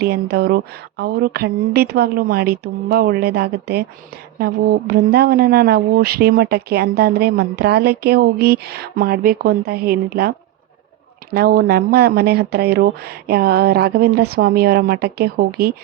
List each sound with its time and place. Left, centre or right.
0.0 s speech: right
11.3 s speech: right